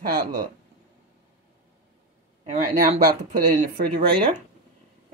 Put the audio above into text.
How it looks. And right now I'm about to put it in the refrigerator.